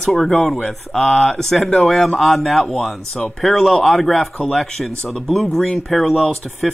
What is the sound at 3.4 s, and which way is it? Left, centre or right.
Speech, centre.